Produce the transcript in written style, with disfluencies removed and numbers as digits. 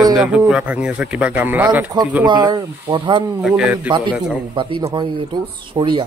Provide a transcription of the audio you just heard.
চেণ্ডেলটো পূৰা ভাঙি আছে, কিবা গামলা এটাত মাংস থাকি গ'ল বোলে। খোৱাৰ প্ৰধান মূল তাকে দিবলৈ বাতিটো, যাওঁ। বাতি নহয়, এইটো চৰিয়া।